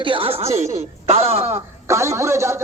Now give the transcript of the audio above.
আসছে তারা কালীপুরে যাত্রা।